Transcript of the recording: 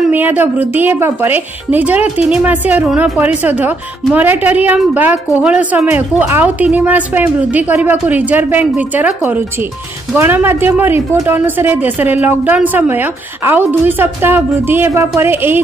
ମିଆଦ ବୃଦ୍ଧି ହେବା ପରେ ନିଜର 3 ମାସିଆ ଋଣ ପରିଶୋଧ ମୋରାଟୋରିୟମ ବା କୋହଳ ସମୟକୁ ଆଉ 3 ମାସ ପାଇଁ ବୃଦ୍ଧି କରିବାକୁ ରିଜର୍ଭ ବ୍ୟାଙ୍କ ବିଚାର କରୁଛି। ଗଣମାଧ୍ୟମ ରିପୋର୍ଟ ଅନୁସାରେ ଦେଶରେ ଲକଡାଉନ ସମୟ ଆଉ 2 ସପ୍ତାହ ବୃଦ୍ଧି ହେବା ପରେ ଏହି।